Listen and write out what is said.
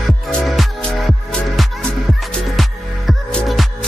(no speech)